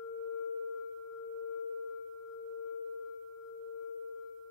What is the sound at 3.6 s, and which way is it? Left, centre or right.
Singing bowl, left.